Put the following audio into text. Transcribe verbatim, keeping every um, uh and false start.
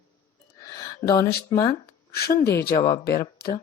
Donishmand shunday javob beribdi.